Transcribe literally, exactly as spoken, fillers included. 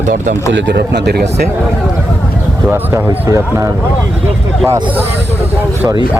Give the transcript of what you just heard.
দরদাম তুলে ধরে আপনাদের কাছে। তো আজকে হয়েছে আপনার পাঁচ, সরি।